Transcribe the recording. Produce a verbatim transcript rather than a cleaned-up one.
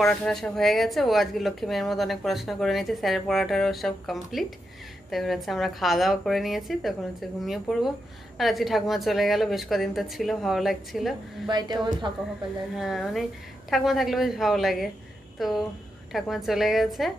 পড়াঠোড়া সব হয়ে গেছে। ও আজকে লক্ষ্মী মেয়ের মতো অনেক পড়াশোনা করে নিয়েছে, স্যারের পড়াটারও সব কমপ্লিট। তো এবার হচ্ছে আমরা খাওয়া দাওয়া করে নিয়েছি, তখন হচ্ছে ঘুমিয়ে পড়বো। আর আজকে ঠাকুমা চলে গেল, বেশ কদিন তো ছিল, ভালো লাগছিল। বাড়িটা আমার ফাঁকা ফাঁকা লাগে। হ্যাঁ, মানে ঠাকুমা থাকলে বেশ ভালো লাগে। তো ঠাকুমা চলে গেছে।